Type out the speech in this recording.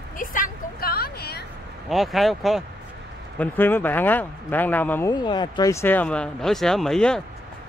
Nissan cũng có nè. Ok. Mình khuyên mấy bạn á, bạn nào mà muốn trade xe mà đổi xe ở Mỹ á.